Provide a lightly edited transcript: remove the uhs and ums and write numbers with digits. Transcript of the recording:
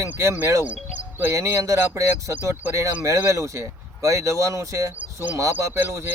કેમ મેળવવું, તો એની અંદર આપણે એક સચોટ પરિણામ મેળવેલું છે. કઈ દવાનું છે, શું માપ આપેલું છે.